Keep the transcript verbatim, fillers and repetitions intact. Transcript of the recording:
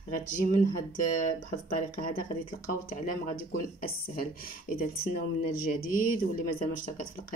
غتجي من هاد بهاد الطريقة هذا غادي تلقاو التعلام غادي يكون أسهل. إذا تسناو منا الجديد، واللي مازال ما اشتركت في القناة.